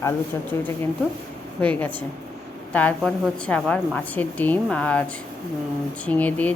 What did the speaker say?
আলু চচ্চড়িটা কিন্তু হয়ে গেছে। তারপর হচ্ছে আবার মাছের ডিম আর ঝিঙে দিয়ে।